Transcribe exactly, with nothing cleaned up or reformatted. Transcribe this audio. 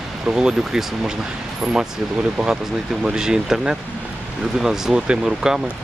Про Володю Крісу можна інформації доволі багато знайти в мережі інтернет. Людина з золотими руками.